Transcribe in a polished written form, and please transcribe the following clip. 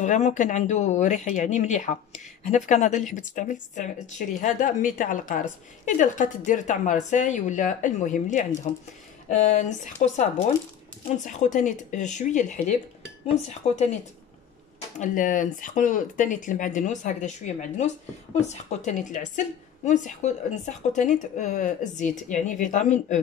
Vraiment كان عنده ريحه يعني مليحة. هنا في كندا اللي حبت تستعمل تشري هذا mais تاع القارص، إذا لقات دير تاع مارساي ولا المهم اللي عندهم. نسحقوا صابون، ونسحقوا تاني شوية الحليب، ونسحقوا تاني المعدنوس هكذا شوية معدنوس، ونسحقوا تاني العسل، ونسحقوا تاني الزيت يعني vitamine E.